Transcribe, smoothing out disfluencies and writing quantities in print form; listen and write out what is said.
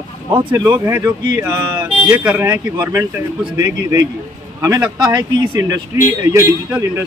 बहुत से लोग हैं जो कि ये कर रहे हैं कि गवर्नमेंट कुछ देगी देगी। हमें लगता है कि इस इंडस्ट्री, ये डिजिटल इंडस्ट्री।